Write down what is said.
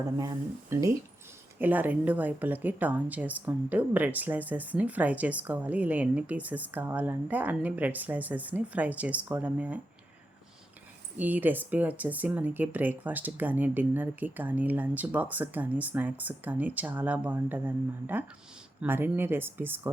అండి. ఇలా రెండు వైపులకి టర్న్ చేసుకుంటూ బ్రెడ్ స్లైసెస్ని ఫ్రై చేసుకోవాలి. ఇలా ఎన్ని పీసెస్ కావాలంటే అన్ని బ్రెడ్ స్లైసెస్ని ఫ్రై చేసుకోవడమే. ఈ రెసిపీ వచ్చేసి మనకి బ్రేక్ఫాస్ట్కి కానీ, డిన్నర్కి కానీ, లంచ్ బాక్స్కి కానీ, స్నాక్స్కి కానీ చాలా బాగుంటుంది అనమాట. మరిన్ని రెసిపీస్.